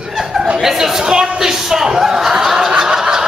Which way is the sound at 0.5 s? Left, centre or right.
Centre.